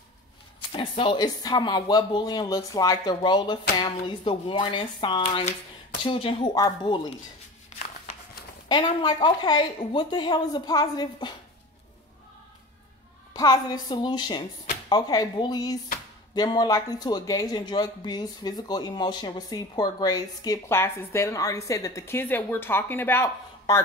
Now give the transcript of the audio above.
And so it's talking about what bullying looks like, the role of families, the warning signs, children who are bullied. And I'm like, okay, what the hell is a positive solutions? Okay, bullies, they're more likely to engage in drug abuse, physical emotion, receive poor grades, skip classes. They done already said that the kids that we're talking about are